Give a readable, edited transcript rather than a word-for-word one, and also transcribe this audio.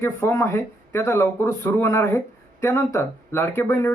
Form आहे ते आता लवकरच सुरू होणार आहेत. त्यानंतर लाडके बहीण.